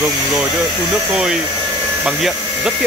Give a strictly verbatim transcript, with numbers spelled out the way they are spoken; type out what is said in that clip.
Dùng nồi đun nước sôi bằng điện rất tiện.